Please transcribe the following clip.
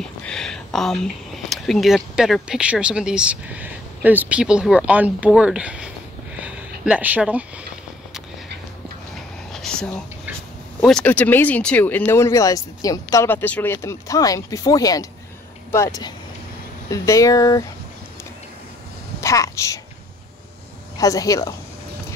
We can get a better picture of some of those people who are on board that shuttle. So it's amazing too, and no one realized, thought about this really at the time beforehand, but their patch has a halo.